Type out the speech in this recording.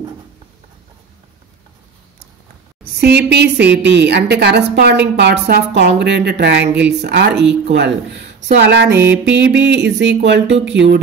CPCT అంటే corresponding parts of congruent triangles are equal. So అలానే PB is equal to QD.